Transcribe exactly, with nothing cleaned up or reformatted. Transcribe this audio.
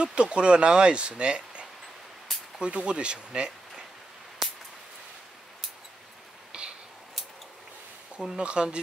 ょっとこれは長いですね。こういうとこでしょうね。こんな感じ。